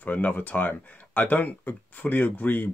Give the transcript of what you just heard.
For another time. I don't fully agree.